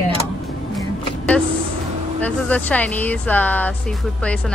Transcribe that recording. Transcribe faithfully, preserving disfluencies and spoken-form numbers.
Now. Yeah. This this is a Chinese uh, seafood place in.